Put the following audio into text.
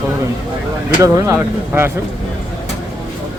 ধরেন, দুইটা ধরেন, আর ভাই আসুক।